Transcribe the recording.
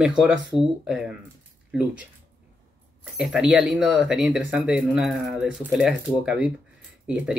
Mejora su lucha. Estaría lindo, estaría interesante. En una de sus peleas estuvo Khabib y estaría